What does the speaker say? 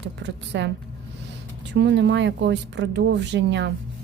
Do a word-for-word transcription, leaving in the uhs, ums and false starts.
Про це? Чому немає якогось продовження?